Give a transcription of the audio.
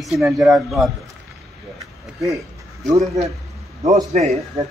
Nanjaraj Bahadur. Okay, during those days, the